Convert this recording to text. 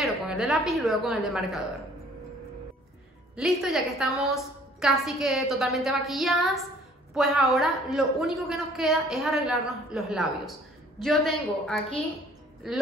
Con el de lápiz y luego con el de marcador. Listo, ya que estamos casi que totalmente maquilladas, pues ahora lo único que nos queda es arreglarnos los labios. Yo tengo aquí